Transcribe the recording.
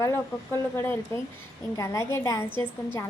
వాళ్ళు ఒక్కొక్కళ్ళు కూడా వెళ్ళిపోయి ఇంకా అలాగే డ్యాన్స్ చేసుకుని చాలా.